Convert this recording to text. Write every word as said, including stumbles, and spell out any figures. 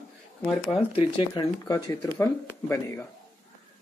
हमारे पास त्रिज्या खंड का क्षेत्रफल बनेगा।